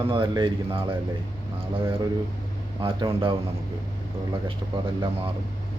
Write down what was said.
എന്നതല്ലായിരിക്കും നാളെ അല്ലേ? നാളെ വേറൊരു മാറ്റം ഉണ്ടാവും നമുക്ക്. ഇപ്പോൾ ഉള്ള കഷ്ടപ്പാടെല്ലാം മാറും.